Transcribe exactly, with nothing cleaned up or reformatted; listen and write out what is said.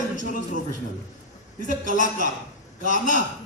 Insurance professional, is a कलाकार. गाना.